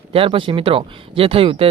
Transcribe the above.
ત્યાર પછી મિત્રો, જે થયું તે.